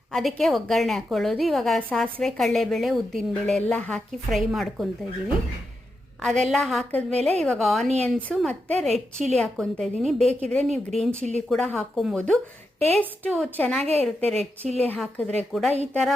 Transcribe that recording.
ಅದಕ್ಕೆ ಒಗ್ಗರಣೆ ಹಾಕ್ಕೊಳ್ಳೋದು. ಇವಾಗ ಸಾಸಿವೆ, ಕಡಲೆಬೇಳೆ, ಉದ್ದಿನಬೇಳೆ ಎಲ್ಲ ಹಾಕಿ ಫ್ರೈ ಮಾಡ್ಕೊತಾ ಇದ್ದೀನಿ. ಅದೆಲ್ಲ ಹಾಕಿದ್ಮೇಲೆ ಇವಾಗ ಆನಿಯನ್ಸು ಮತ್ತು ರೆಡ್ ಚಿಲ್ಲಿ ಹಾಕ್ಕೊತಾ ಇದ್ದೀನಿ. ಬೇಕಿದ್ರೆ ನೀವು ಗ್ರೀನ್ ಚಿಲ್ಲಿ ಕೂಡ ಹಾಕ್ಕೊಬೋದು. ಟೇಸ್ಟು ಚೆನ್ನಾಗೇ ಇರುತ್ತೆ ರೆಡ್ ಚಿಲ್ಲಿ ಹಾಕಿದ್ರೆ ಕೂಡ. ಈ ಥರ.